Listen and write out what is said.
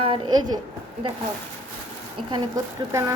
আর এই যে দেখো এখানে কতটুকু।